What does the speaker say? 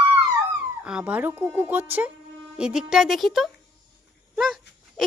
আবারও কুকু করছে, এদিকটায় দেখি তো। না।